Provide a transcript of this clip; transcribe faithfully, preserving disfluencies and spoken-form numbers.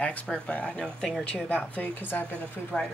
Expert, but I know a thing or two about food because I've been a food writer.